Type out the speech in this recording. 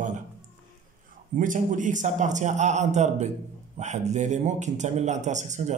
Voilà. وملي تنقول x appartient A inter B، واحد l'élément كينتمي l'intersection ديال.